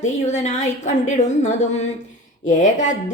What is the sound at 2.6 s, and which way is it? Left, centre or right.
Speech, left.